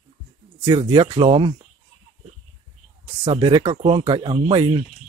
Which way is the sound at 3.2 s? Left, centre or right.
Right.